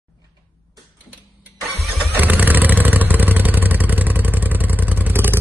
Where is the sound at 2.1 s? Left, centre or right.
Right.